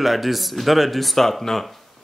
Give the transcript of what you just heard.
Like this, e don already start now.